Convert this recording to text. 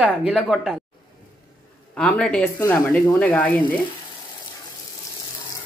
గిలగొట్టాలి. Omelette వేసుకుందామండి. నూనె కాగింది.